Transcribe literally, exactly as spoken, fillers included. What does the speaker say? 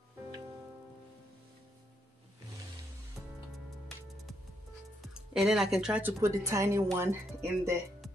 And then I can try to put the tiny one in there.